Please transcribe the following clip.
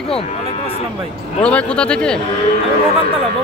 ওয়ালাইকুম আসসালাম ভাই। বড় ভাই কোথা থেকে? আমি মোকামতলা।